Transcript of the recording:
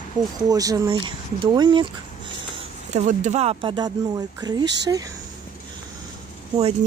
Ухоженный домик. Это вот два под одной крышей. У одних.